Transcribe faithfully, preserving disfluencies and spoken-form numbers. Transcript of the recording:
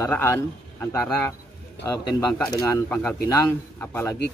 Antara Kabupaten Bangka dengan Pangkal Pinang, apalagi.